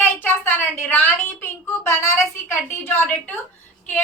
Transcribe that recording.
ఇచ్చేస్తానండి. రాణి pink, Banarasi కడ్డీ georgette.